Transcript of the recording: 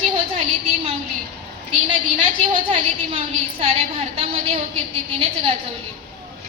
हो झाली ती माऊली, दीन दिनाची हो झाली ती माऊली, साऱ्या भारतामध्ये हो कीर्ती तिनेच गाजवली.